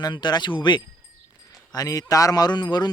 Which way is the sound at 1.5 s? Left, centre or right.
Left.